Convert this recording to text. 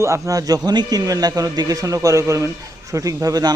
আপনারা যখনই কিনবেন না কেন দেখে শুনে ক্রয় করবেন, সঠিকভাবে।